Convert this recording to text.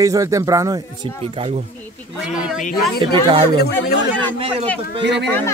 Hizo el temprano, si pica algo. Si pica algo. Mira, mira.